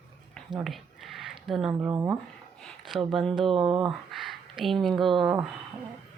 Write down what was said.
ನೋಡಿ, ಇದು ನಮ್ಮ ರೂಮು. ಸೊ ಬಂದು ಈವ್ನಿಂಗು.